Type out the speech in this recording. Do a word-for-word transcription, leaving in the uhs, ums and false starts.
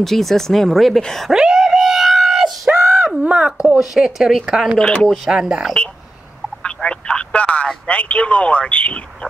Jesus' name. Rebe, Rebe, Mako Sheterikando Robo Shandai. God, thank you, Lord Jesus.